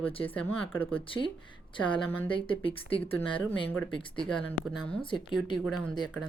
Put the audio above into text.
వచ్చేసాము. అక్కడికి వచ్చి చాలామంది అయితే పిక్స్ దిగుతున్నారు. మేము కూడా పిక్స్ దిగాలనుకున్నాము. సెక్యూరిటీ కూడా ఉంది అక్కడ.